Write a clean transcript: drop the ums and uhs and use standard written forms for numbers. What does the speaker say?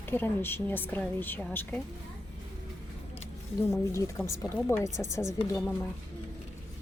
Керамічні яскраві чашки. Думаю, діткам сподобається це з відомими.